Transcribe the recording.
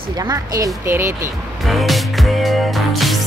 Se llama El Terete.